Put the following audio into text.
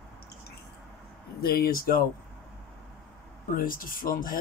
There you go. There's the front.